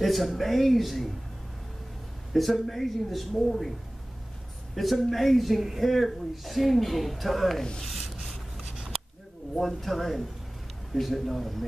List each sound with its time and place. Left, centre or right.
0.0 s speech: centre
2.3 s speech: centre
4.7 s speech: centre
7.8 s rub: centre
8.7 s a sound: centre
9.6 s speech: centre